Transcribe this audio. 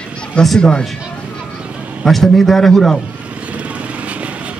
Da cidade, mas também da área rural.